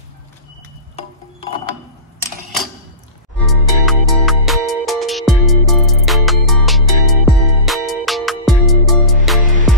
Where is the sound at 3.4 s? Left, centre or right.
Centre.